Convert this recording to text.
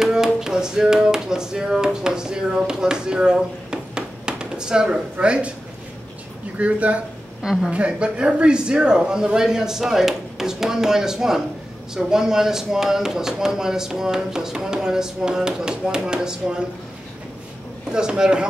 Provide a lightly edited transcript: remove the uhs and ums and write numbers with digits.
0 plus 0 plus 0 plus 0 plus 0, etc., right? You agree with that? Mm-hmm. Okay, but every 0 on the right-hand side is 1 minus 1. So 1 minus 1 plus 1 minus 1 plus 1 minus 1 plus 1 minus 1. It doesn't matter how